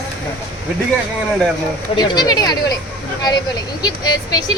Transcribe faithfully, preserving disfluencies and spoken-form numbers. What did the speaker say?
Wedding ഒക്കെ എങ്ങനെ ഉണ്ടായിരുന്നു? ഇവിടുത്തെ വെഡിങ് അടിപൊളി, അടിപൊളി. എനിക്ക് സ്പെഷ്യലി.